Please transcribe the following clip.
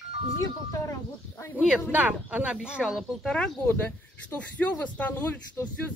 Ей полтора. Вот, нет, нам она обещала 1,5 года, что все восстановит, что все.